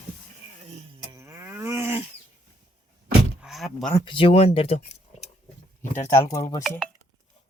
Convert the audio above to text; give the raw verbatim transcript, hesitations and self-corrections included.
આ બરફ જેવું અંદર તો. હીટર ચાલુ કરવું પડશે.